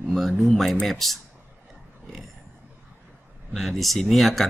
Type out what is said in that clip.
Menu My Maps. Nah, di sini akan